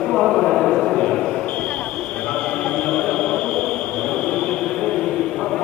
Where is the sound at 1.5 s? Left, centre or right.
Left.